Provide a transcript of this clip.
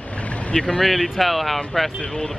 You can really tell how impressive all the